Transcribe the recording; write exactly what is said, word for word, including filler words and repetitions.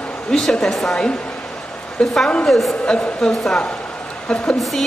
Usha Desai, the founders of VOSAP, have conceived.